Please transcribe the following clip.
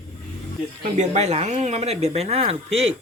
มันเบียดใบหลัง มันไม่ได้เบียดใบหน้าลูกพี่